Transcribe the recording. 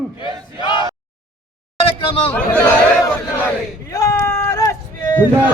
కార్యక్రమం.